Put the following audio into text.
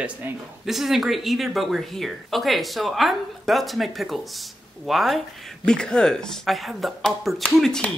Best angle. This isn't great either, but we're here. Okay, so I'm about to make pickles. Why? Because I have the opportunity.